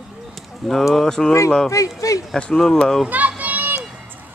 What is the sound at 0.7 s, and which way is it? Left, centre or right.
Speech, centre.